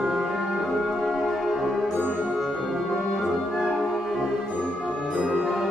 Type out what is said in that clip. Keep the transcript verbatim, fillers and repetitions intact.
(no speech)